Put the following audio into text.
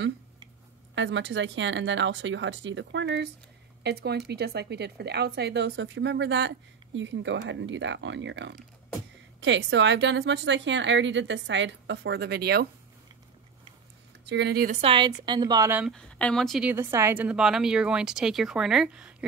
As much as I can, and then I'll show you how to do the corners. It's going to be just like we did for the outside though, so if you remember that, you can go ahead and do that on your own. Okay, so I've done as much as I can. I already did this side before the video. So you're gonna do the sides and the bottom, and once you do the sides and the bottom, you're going to take your corner. You're